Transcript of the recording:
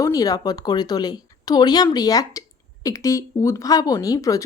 নিরাপদ করে তোলে। থোরিয়াম রিয়্যাক্ট একটি উদ্ভাবনী।